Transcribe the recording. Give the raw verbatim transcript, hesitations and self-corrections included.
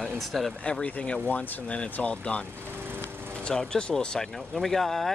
Instead of everything at once and then it's all done. So just a little side note. Then we got